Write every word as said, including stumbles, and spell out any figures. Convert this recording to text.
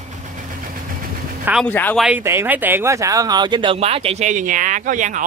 Không sợ quay tiền thấy tiền quá sợ hồi trên đường bá chạy xe về nhà có giang hồ.